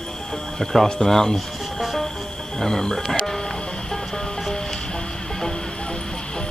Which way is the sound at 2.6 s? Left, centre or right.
Centre.